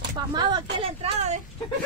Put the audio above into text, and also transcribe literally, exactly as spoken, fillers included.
Pasmado aquí en la entrada de...